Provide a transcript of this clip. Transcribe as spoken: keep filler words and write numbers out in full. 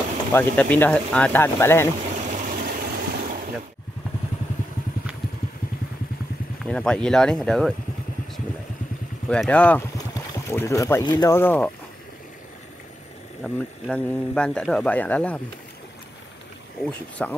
Wah, kita pindah uh, tahan tempat lain ni. Ni nampak gila ni ada kot. Bismillah. Oh, ada. Oh, duduk nampak gila kot. Dalam, dalam ban tak ada, bak yang dalam. Oh, besar.